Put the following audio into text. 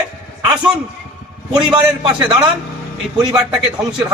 আসুন, পরিবারের পাশে দাঁড়ান, এই পরিবারটাকে ধ্বংসের।